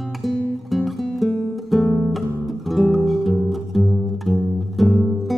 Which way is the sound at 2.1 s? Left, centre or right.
Centre.